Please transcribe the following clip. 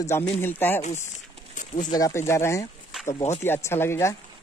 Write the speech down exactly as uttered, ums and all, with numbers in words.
जमीन हिलता है उस उस जगह पे जा रहे हैं, तो बहुत ही अच्छा लगेगा।